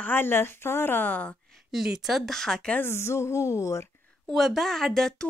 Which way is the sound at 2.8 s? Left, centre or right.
Left.